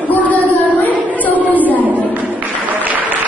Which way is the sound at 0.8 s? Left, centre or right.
Left.